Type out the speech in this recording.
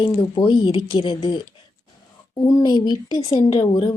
போய் இருக்கிறது. உன்னை விட்டு சென்ற உறவு.